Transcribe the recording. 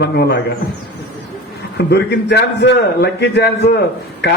లాగా దొరికిన chance, lucky chance.